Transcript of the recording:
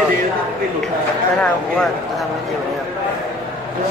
ไฟต์หน้าผมว่าจะทำให้ดีกว่านี้ครับ